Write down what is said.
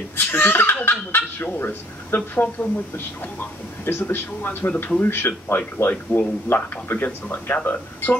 Because the problem with the shore is that the shoreline's where the pollution like will lap up against and like gather. So